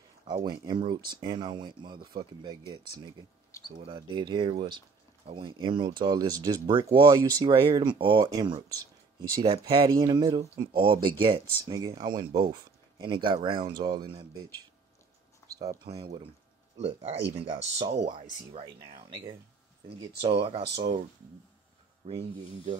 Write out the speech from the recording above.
I went emeralds and I went motherfucking baguettes, nigga. So what I did here was I went emeralds, all this brick wall you see right here, them all emeralds. You see that patty in the middle? Them all baguettes, nigga. I went both. And it got rounds all in that bitch. Stop playing with them. Look, I even got soul icy right now, nigga. Finna get soul. I got soul ring getting done.